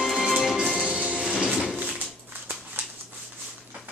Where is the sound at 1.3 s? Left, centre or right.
Centre.